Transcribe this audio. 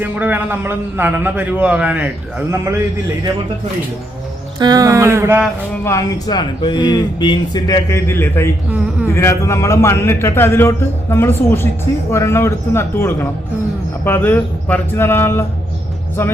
കൂടെ വേണം നമ്മൾ നടണ പരുവമാകാനായിട്ട്. അത് നമ്മൾ ഇതില്ലേ, ഇതേപോലത്തെ ട്രേയില്ലേ, നമ്മളിവിടെ വാങ്ങിച്ചതാണ്. ഇപ്പൊ ഈ ബീൻസിന്റെ ഒക്കെ ഇതില്ലേ തൈ, ഇതിനകത്ത് നമ്മൾ മണ്ണിട്ടിട്ട് അതിലോട്ട് നമ്മൾ സൂക്ഷിച്ച് ഒരെണ്ണം എടുത്ത് നട്ടു കൊടുക്കണം. അപ്പൊ അത് പറിച്ചു നടാനുള്ള സമയം.